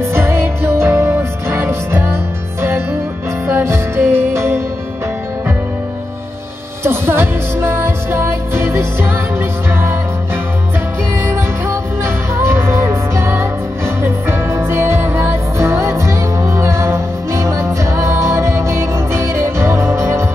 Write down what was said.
Zeitlos kann ich das sehr gut verstehen. Doch manchmal schleicht sie sich heimlich weg, Decke übern Kopf nach Hause ins Bett. Dann fängt ihr Herz zu ertrinken an. Niemand da, der gegen die Dämonen kämpft.